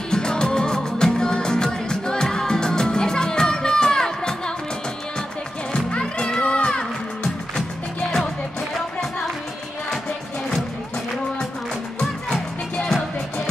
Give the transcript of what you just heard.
De todas cores dorados. Te quiero, prenda mía, te quiero, alma mía. Te quiero, prenda mía, te quiero, alma mía. Te quiero, te quiero.